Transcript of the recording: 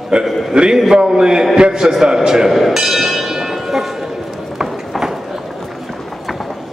Ring wolny, pierwsze starcie.